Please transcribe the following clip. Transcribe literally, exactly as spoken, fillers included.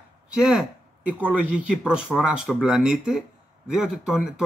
και οικολογική προσφορά στον πλανήτη, διότι τον, το